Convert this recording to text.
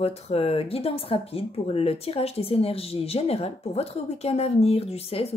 Votre guidance rapide pour le tirage des énergies générales pour votre week-end à venir du 16 au